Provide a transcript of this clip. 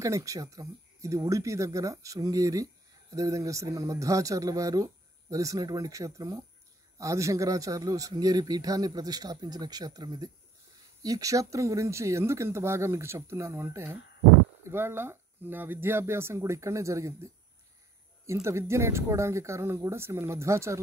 క్షేత్రం ఇది ఉడిపి దగ్గర శృంగేరి, అదేవిధంగా శ్రీమన్ మధ్వాచార్యుల వారు వెలిసినటువంటి క్షేత్రము. ఆదిశంకరాచార్యులు శృంగేరి పీఠాన్ని ప్రతిష్టాపించిన క్షేత్రం ఇది. ఈ క్షేత్రం గురించి ఎందుకు ఇంత బాగా మీకు చెప్తున్నాను అంటే, ఇవాళ నా విద్యాభ్యాసం కూడా ఇక్కడనే జరిగింది. ఇంత విద్య నేర్చుకోవడానికి కారణం కూడా శ్రీమన్ మధ్వాచార్యుల.